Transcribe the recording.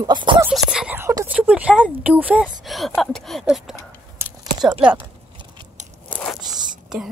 Of course we said it on the stupid planet, doofus. So, look.